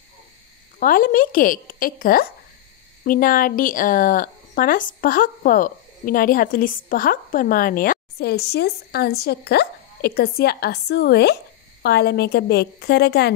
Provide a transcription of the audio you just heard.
ඔයාලා මේ කේක් එක විනාඩි 55ක් විනාඩි 45ක් ප්‍රමාණය සෙල්සියස් අංශක 180 ඔයාලා මේක බේක් කරගන්න.